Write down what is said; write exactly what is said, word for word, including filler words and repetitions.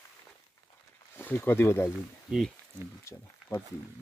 खोइ कति हो दाजु? के बिचरा कति।